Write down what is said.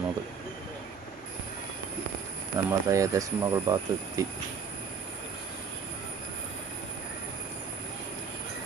നമ്മളത് ഏകദേശം മുകൾ ഭാഗത്തെത്തി.